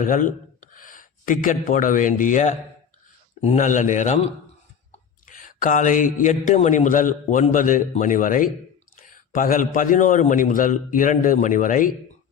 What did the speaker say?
Ticket போட வேண்டிய நல்ல நேரம் காலை 8 மணி முதல் 9 மணி வரை, பகல் 11 மணி முதல் 2 மணி வரை.